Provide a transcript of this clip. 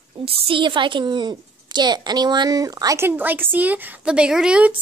See if I can get anyone. I could, like, see the bigger dudes.